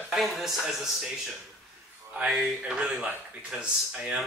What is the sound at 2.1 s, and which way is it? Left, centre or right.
Speech, centre.